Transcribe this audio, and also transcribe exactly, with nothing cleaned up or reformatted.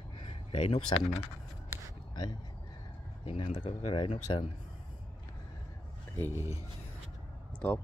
Rễ nốt xanh đó. Đấy. Việt Nam ta có cái rễ nốt xanh thì tốt.